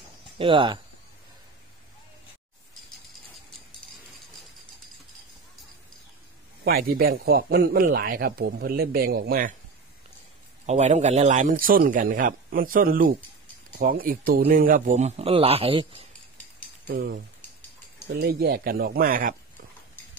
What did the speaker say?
เออ ควายที่แบ่งคอกมันหลายครับผม เพิ่นเลยแบ่งออกมา เอาไว้นำกันหลายๆ มันส้นกันครับ มันส้นลูกของอีกตัวหนึ่งครับผม มันหลาย เพิ่นเลยแยกกันออกมาครับ